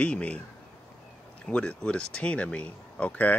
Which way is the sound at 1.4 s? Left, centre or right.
Centre.